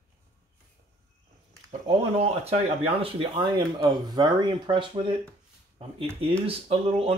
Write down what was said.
But all in all, I tell you, I'll be honest with you, I am very impressed with it. It is a little